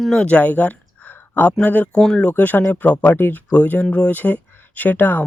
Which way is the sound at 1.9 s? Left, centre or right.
Centre.